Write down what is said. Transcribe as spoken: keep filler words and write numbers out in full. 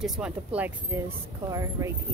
Just want to flex this car right here.